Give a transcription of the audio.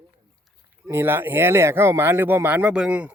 นี่ละแหแรกเข้าหมานหรือบ่หมานมาเบิง